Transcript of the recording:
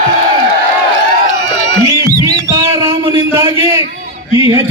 ಈ ಸೀತಾರಾಮನಿಂದಾಗಿ ಈ.